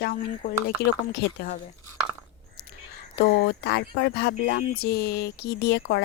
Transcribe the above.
Chowmein করলে কীরকম খেতে হবে। তো তারপর ভাবলাম যে কী দিয়ে করা।